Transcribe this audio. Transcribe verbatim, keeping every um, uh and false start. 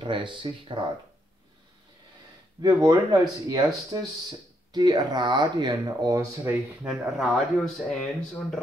dreißig Grad. Wir wollen als erstes die Radien ausrechnen, Radius eins und